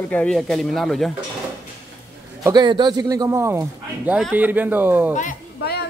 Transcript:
Que había que eliminarlo ya. Ok, entonces, Chiclín, ¿cómo vamos? Ya hay que ir viendo. Vaya.